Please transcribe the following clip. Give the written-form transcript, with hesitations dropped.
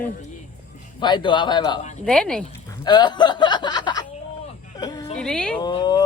ไฟตัวไฟเปล่า เด้นี่ เออ อีหลี โอ้